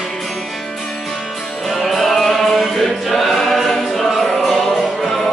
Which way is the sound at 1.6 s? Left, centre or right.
Centre.